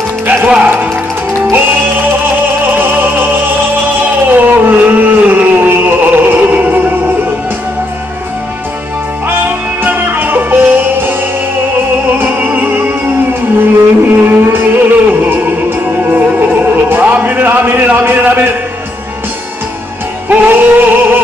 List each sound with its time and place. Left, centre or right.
0.3 s music: right
1.5 s music: right
4.3 s a sound: right
9.8 s music: right
14.0 s music: right
20.2 s music: right